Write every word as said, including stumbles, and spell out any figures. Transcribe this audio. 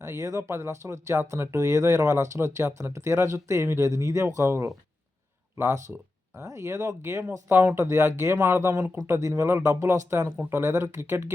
ఏదో పది లక్షలు వచ్చేస్తున్నట్టు, ఏదో ఇరవై లక్షలు వచ్చేస్తున్నట్టు, తీరా చూస్తే ఏమీ లేదు, నీదే ఒక లాసు. ఏదో గేమ్ వస్తూ ఉంటుంది, ఆ గేమ్ ఆడదాం అనుకుంటావు, దీనివల్ల డబ్బులు వస్తాయి అనుకుంటావు, లేదా క్రికెట్.